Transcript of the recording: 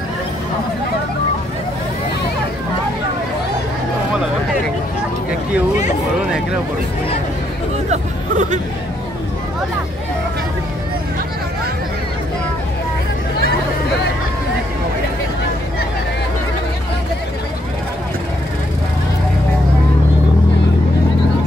Que aquí uno por uno y aquel por uno.